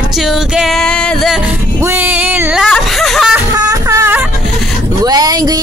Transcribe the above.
Together we laugh. When we